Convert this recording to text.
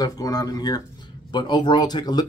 Stuff going on in here. But overall, take a look.